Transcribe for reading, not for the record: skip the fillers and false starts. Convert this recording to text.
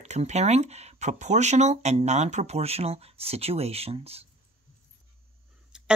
Comparing proportional and non-proportional situations.